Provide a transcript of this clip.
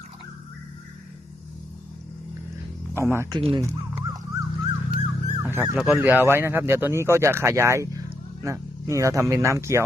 ออกมาครึ่งหนึ่ง นะครับแล้วก็เหลือไว้นะครับ เดี๋ยวตัวนี้ก็จะขยาย นะนี่เราทำเป็นน้ำเขียว